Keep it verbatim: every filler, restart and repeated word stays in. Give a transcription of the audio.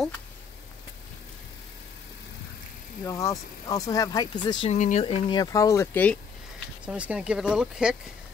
You'll also have height positioning in your, in your power lift gate. So I'm just gonna give it a little kick.